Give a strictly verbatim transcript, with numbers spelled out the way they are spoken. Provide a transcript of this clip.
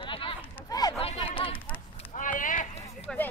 Vai, eh!